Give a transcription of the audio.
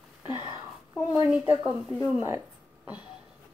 Un monito con plumas.